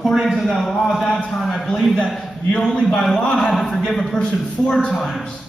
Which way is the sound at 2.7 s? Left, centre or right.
Centre.